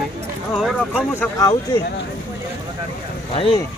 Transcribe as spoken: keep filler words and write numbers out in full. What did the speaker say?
ହଉ ରଖ, ମୁଁ ଆଉଛି ଭାଇ।